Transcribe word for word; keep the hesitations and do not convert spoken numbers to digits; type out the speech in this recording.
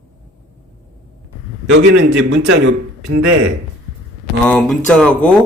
여기는 이제 문짝 옆인데 어, 문짝하고.